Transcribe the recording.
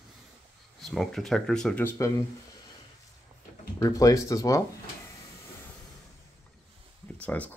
Smoke detectors have just been replaced as well. Good size.